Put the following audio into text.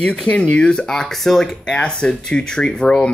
You can use oxalic acid to treat Varroa.